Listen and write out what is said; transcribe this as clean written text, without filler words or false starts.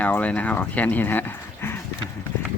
เอาเลยนะครับเอาแค่นี้นะฮะ